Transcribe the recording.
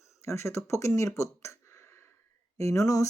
কারণ সে তো ফকিন্নির পুত। এই নুনু।